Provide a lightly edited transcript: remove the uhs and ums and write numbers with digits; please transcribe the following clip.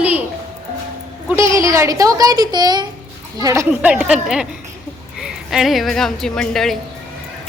कुठे गेली गाडी? तो काय तिथे? आणि हे बघा आमची मंडळी.